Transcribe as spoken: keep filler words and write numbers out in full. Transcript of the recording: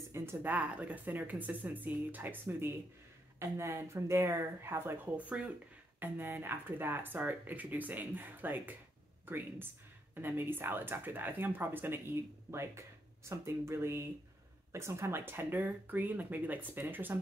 Into that, like a thinner consistency type smoothie. And then from there, have like whole fruit. And then after that, start introducing like greens and then maybe salads after that. I think I'm probably gonna eat like something really, like some kind of like tender green, like maybe like spinach or something.